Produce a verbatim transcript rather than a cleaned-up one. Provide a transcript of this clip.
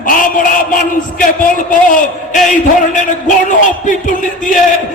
আমরা মানুষকে বলবো, এই ধরনের গণপিটুনি দিয়ে।